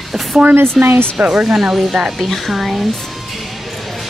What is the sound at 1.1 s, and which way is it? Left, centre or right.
Speech, right.